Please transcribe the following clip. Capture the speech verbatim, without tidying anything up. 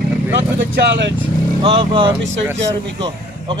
Not to the challenge of uh, Mister Jeremy Go. Okay.